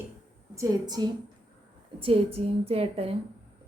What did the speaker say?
ചേച്ചിയും ചേട്ടനും.